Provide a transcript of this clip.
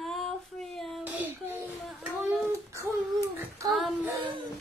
Amen.